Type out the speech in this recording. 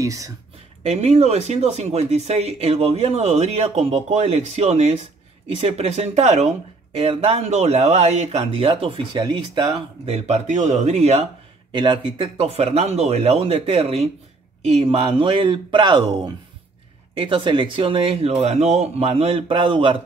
En 1956, el gobierno de Odría convocó elecciones y se presentaron Hernando Lavalle, candidato oficialista del partido de Odría, el arquitecto Fernando Belaúnde Terry y Manuel Prado. Estas elecciones lo ganó Manuel Prado.